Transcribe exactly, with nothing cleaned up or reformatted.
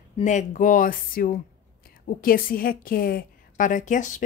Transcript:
Negócio, o que se requer para que as